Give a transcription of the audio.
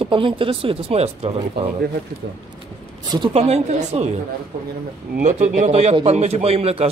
To pana interesuje, to jest moja sprawa, nie pana. Oddychać czy co? Co to pana interesuje? No to jak pan będzie moim lekarzem?